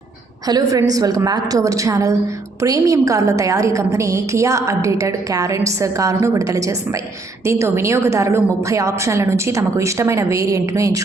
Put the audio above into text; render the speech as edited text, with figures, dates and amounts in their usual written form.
Hello friends, welcome back to our channel. Premium కార్ల తయారీ company Kia updated Carens కారును విడుదల చేసింది. దీంతో వినియోగదారులు 30 ఆప్షన్ల నుంచి తమకు ఇష్టమైన వేరియంట్ను ఎంచుకోవచ్చు.